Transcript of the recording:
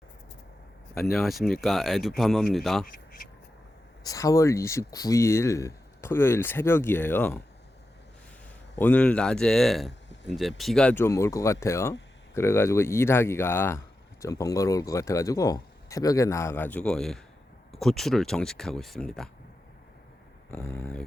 안녕하십니까, 에듀파머입니다. 4월 29일 토요일 새벽이에요. 오늘 낮에 이제 비가 좀 올 것 같아요. 그래가지고 일하기가 좀 번거로울 것 같아가지고 새벽에 나와가지고 고추를 정식하고 있습니다.